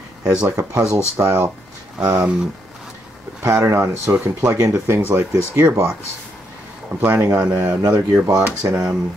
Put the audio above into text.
Has like a puzzle style pattern on it, so it can plug into things like this gearbox. I'm planning on another gearbox, and I'm